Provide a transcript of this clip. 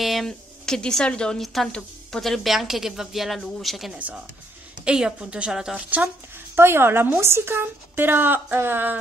Che di solito ogni tanto potrebbe anche che va via la luce, che ne so. E io appunto ho la torcia. Poi ho la musica, però.